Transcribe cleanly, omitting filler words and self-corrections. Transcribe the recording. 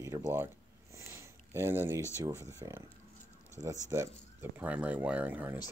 Heater block. And then these two are for the fan. So that's the primary wiring harness.